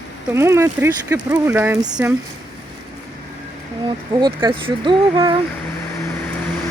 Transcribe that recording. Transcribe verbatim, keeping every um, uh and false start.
Тому ми трішки прогуляємося. От, погодка чудова.